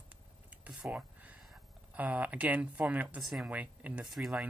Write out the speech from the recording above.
before. Again, forming up the same way in the three lines.